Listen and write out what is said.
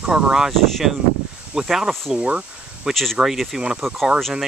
Car garage is shown without a floor, which is great if you want to put cars in there.